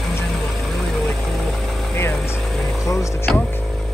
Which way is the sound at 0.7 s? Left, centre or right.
Centre.